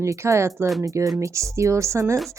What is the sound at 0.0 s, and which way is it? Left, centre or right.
Speech, right.